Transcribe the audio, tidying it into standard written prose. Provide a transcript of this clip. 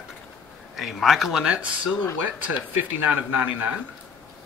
A Michael Annett silhouette to 59 of 99.